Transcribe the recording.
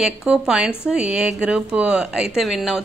ఎక్కువ పాయింట్స్ ఏ గ్రూప్ అయితే విన్ అవుతుంది.